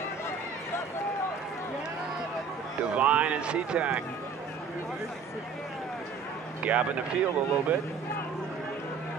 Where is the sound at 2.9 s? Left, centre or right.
Right.